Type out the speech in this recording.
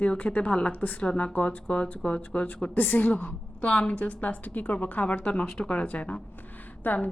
খেতে ভাল লাগতেছিল না, গজ গজ গজ গজ করতেছিল। তো আমি জাস্ট লাস্টে কী করবো, খাবার তো নষ্ট করা যায় না, তো আমি।